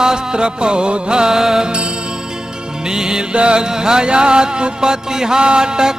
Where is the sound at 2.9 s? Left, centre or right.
Right.